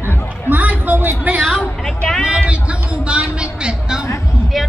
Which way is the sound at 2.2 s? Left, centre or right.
Centre.